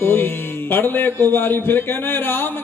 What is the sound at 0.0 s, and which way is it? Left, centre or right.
A man's voice, left.